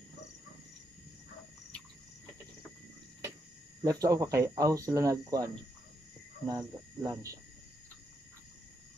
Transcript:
Left sa ako kay aw sila nagkuan, nag lunch.